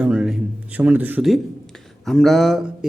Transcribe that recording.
রহিম। সম্মানিত সুধী, আমরা।